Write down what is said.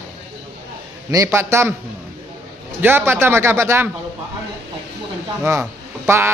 Ni Pak Tam. Jo Pak Tam makan, Pak Tam. Ha. Pak.